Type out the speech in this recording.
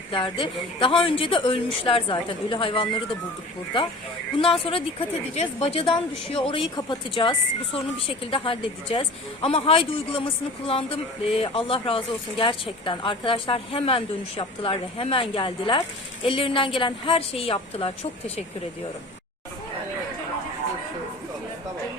Daha önce de ölmüşler zaten. Ölü hayvanları da bulduk burada. Bundan sonra dikkat edeceğiz. Bacadan düşüyor. Orayı kapatacağız. Bu sorunu bir şekilde halledeceğiz. Ama Haydi uygulamasını kullandım. Allah razı olsun gerçekten. Arkadaşlar hemen dönüş yaptılar ve hemen geldiler. Ellerinden gelen her şeyi yaptılar. Çok teşekkür ediyorum.